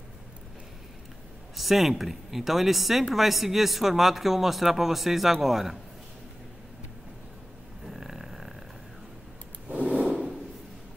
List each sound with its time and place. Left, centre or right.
1.6 s speech: centre
7.8 s snoring: centre
9.7 s a sound: centre